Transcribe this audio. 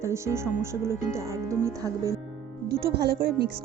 তাহলে সেই সমস্যাগুলো কিন্তু একদমই থাকবে। দুটো ভালো করে মিক্স।